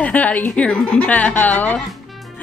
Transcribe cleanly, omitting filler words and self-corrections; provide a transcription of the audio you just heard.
Out of your mouth.